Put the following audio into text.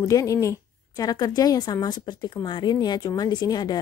Kemudian ini cara kerja ya sama seperti kemarin ya, cuman di sini ada